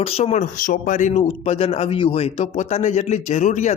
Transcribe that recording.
150 મણ સોપારીનું ઉત્પાદન આવ્યું હોય તો પોતાને જેટલી જરૂરિયાત.